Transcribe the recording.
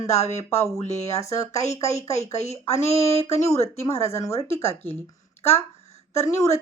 वंदावे पाऊले, असं काही काही काही काही अनेक निवृत्ती महाराजांवर टीका केली. का तर निवृत्ती.